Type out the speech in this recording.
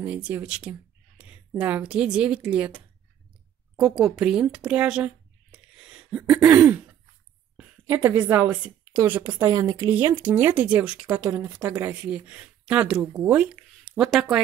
Девочки. Да, вот ей 9 лет. Коко Принт пряжа. Это вязалось тоже постоянной клиентке, не этой девушке, которая на фотографии, а другой. Вот такая.